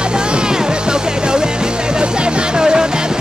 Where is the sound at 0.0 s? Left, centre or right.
Right.